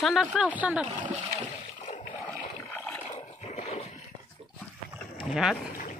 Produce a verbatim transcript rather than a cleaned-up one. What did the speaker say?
Sandar perahu, sandar. Lihat.